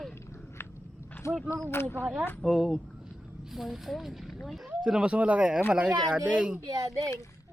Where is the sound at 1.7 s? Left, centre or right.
Left.